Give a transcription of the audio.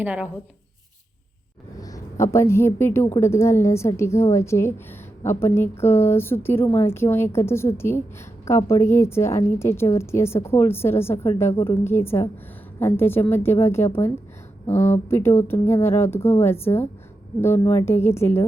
घेणार आहोत. आपण हे पीठ उकडत घालण्यासाठी गव्हाचे आपण एक सुती रुमाल किंवा एखादं सुती कापड घ्यायचं आणि त्याच्यावरती असं खोलसर असा खड्डा करून घ्यायचा आणि त्याच्या मध्यभागी आपण पीठ ओतून घेणार आहोत गव्हाचं 2 वाट्या घेतलेलं.